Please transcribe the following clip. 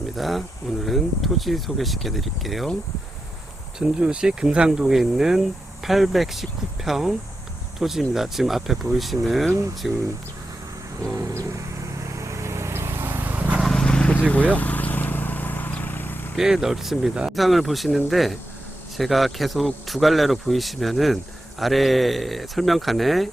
오늘은 토지 소개시켜 드릴게요. 전주시 금상동에 있는 819평 토지입니다. 지금 앞에 보이시는 지금 토지고요. 꽤 넓습니다. 영상을 보시는데 제가 계속 두 갈래로 보이시면은 아래 설명칸에